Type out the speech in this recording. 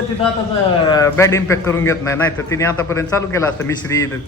तिथं आता bad impact करून घेत नाही, नाही तर तिने आतापर्यंत चालू केलं असतं मिश्री.